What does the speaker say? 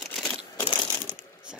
So.